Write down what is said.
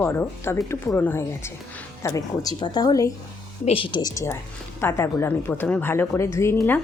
বড়, তবে একটু পুরনো হয়ে গেছে। তবে কচি পাতা হলেই বেশি টেস্টি হয়। পাতাগুলো আমি প্রথমে ভালো করে ধুয়ে নিলাম।